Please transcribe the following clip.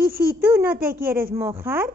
Y si tú no te quieres mojar,